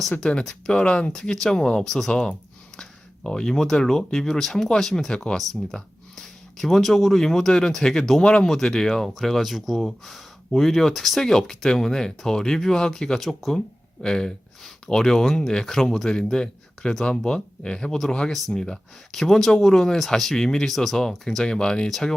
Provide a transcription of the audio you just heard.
봤을 때는 특별한 특이점은 없어서 이 모델로 리뷰를 참고하시면 될 것 같습니다. 기본적으로 이 모델은 되게 노멀한 모델이에요. 그래가지고 오히려 특색이 없기 때문에 더 리뷰하기가 조금 어려운 그런 모델인데 그래도 한번 해보도록 하겠습니다. 기본적으로는 42mm 써서 굉장히 많이 착용.